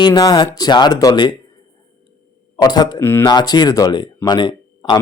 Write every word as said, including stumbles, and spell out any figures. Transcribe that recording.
না চার দলে, অর্থাৎ নাচের দলে, মানে।